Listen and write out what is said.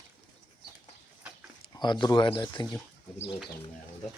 А друге де тоді? А друге там, наверное, да?